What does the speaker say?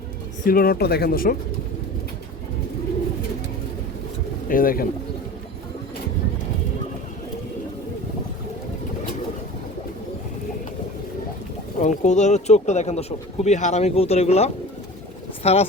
Silver নটটা দেখেন দর্শক, এই দেখেন। এবং কবুতরের চোখটা দেখেন দর্শক, খুবই হারামি কবুতর এগুলা। সারা।